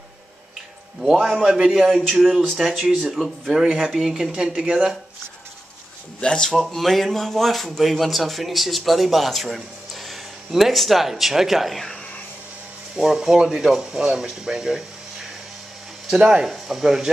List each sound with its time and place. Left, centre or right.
1.1 s speech: centre
3.4 s speech: centre
6.2 s speech: centre
6.5 s speech: centre
12.9 s speech: centre
16.1 s speech: centre